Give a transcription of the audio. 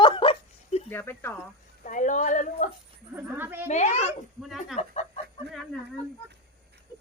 เดี๋ยวไปต่อ ตายรอแล้วลูก แม่ มื้อนั้นน่ะ มื้อนั้นน่ะ